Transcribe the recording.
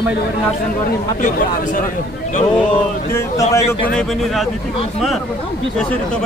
रमाइलो गर्ने, नाचगान गर्ने मात्रै हो। त्यो तपाईँको कुनै पनि राजनीतिक रूपमा यसरी।